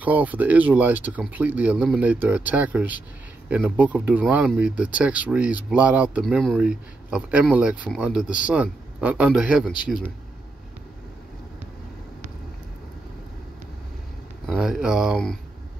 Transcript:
Call for the Israelites to completely eliminate their attackers. In the book of Deuteronomy, the text reads, blot out the memory of Amalek from under the sun, under heaven, excuse me. All right.